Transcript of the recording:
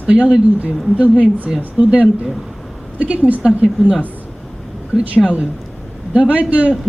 Стояли люди, інтелігенція, студенти в таких містах, як у нас, кричали: давайте.